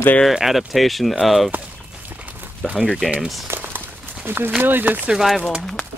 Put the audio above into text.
Their adaptation of The Hunger Games. Which is really just survival.